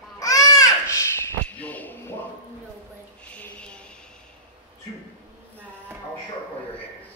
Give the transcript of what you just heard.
Yo, 1, 2. How sharp are your hands?